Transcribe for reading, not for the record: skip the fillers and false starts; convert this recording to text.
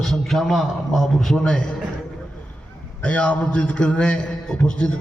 સંખ્યામાં મહાપુરુષોને અહીંયા આમંત્રિત કરીને ઉપસ્થિત.